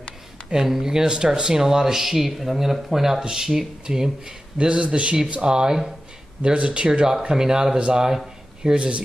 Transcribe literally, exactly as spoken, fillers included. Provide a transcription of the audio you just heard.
And you're gonna start seeing a lot of sheep, and I'm gonna point out the sheep to you. This is the sheep's eye. There's a teardrop coming out of his eye. Here's his